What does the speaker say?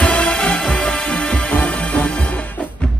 (no speech)